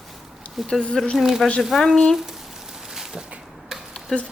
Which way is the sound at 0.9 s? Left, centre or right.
Centre.